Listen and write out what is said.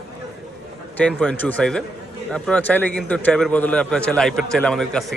10.2 সাইজের। আপনারা চাইলে কিন্তু ট্যাবের বদলে আপনারা চাইলে আইপ্যাড চাইলে আমাদের কাছ থেকে।